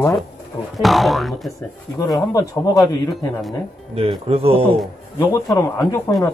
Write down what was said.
테이프가 잘못했어요. 이거를 한번 접어가지고 이렇게 해놨네. 네, 그래서 보통 요거처럼 안 접고 해놨.